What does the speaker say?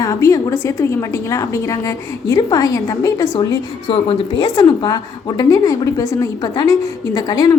அபி என் கூட சேர்த்து வைக்க மாட்டீங்களா அப்படிங்கிறாங்க. இருப்பா, என் தம்பிகிட்ட சொல்லி கொஞ்சம் பேசணும்ப்பா. உடனே நான் எப்படி பேசணும்? இப்போ தானே இந்த கல்யாணம்.